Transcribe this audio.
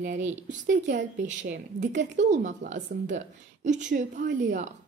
Bilərik. Üstəgəl 5m. Diqqətli olmaq lazımdır. 3-ü paylayaq.